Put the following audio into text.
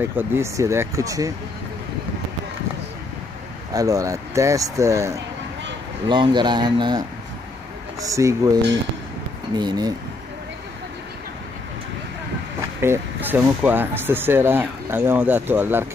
Quadisti ed eccoci. Allora, test long run Segway Mini e siamo qua. Stasera abbiamo dato all'Arca.